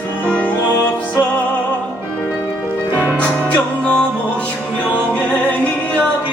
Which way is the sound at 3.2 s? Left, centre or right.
Centre.